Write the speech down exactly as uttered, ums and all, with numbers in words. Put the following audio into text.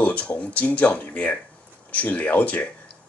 从经教里面去了解。